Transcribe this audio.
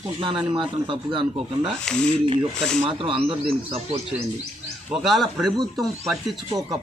అనుకుంటున్నానని మాత్రం తప్పుగా అనుకోకుండా మీరు ఇదొక్కటి మాత్రం అందరూ దీనికి సపోర్ట్ చేయండి. ఒకవేళ ప్రభుత్వం పట్టించుకోక.